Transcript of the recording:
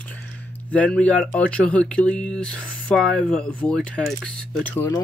Then we got Ultra Hercules, 5 Vortex Eternal.